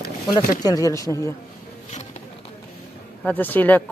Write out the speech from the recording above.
ولا 30 ريال شنو هي؟ هذا سيلاكو.